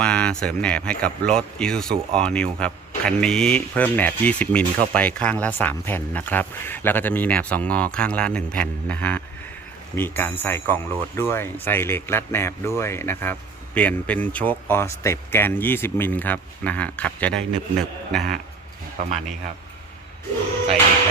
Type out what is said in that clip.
มาเสริมแหนบให้กับรถ Isuzu All New ครับ คันนี้เพิ่มแหนบ 20 มิลเข้าไปข้างละ 3 แผ่นนะครับ แล้วก็จะมีแหนบ 2 งอข้างละ 1 แผ่นนะฮะ มีการใส่กล่องโหลดด้วย ใส่เหล็กรัดแหนบด้วยนะครับ เปลี่ยนเป็นโช้ค All Step แกน 20 มิลครับนะฮะ ขับจะได้หนึบๆนะฮะ ประมาณนี้ครับ ใส่เหล็ก